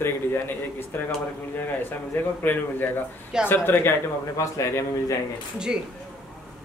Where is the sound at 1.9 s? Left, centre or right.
Left.